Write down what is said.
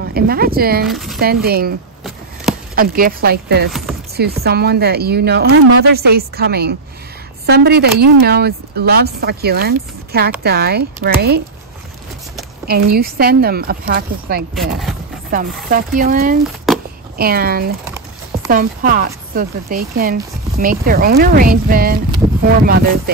Imagine sending a gift like this to someone that you know, oh, Mother's Day's coming. Somebody that you know loves succulents, cacti, right? And you send them a package like this, some succulents and some pots so that they can make their own arrangement for Mother's Day.